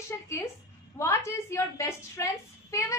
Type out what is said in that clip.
Is, what is your best friend's favorite?